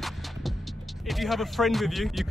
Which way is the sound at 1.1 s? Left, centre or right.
Centre.